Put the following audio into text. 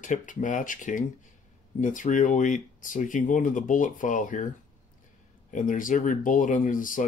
Tipped MatchKing in the 308. So you can go into the bullet file here, and there's every bullet under the sun.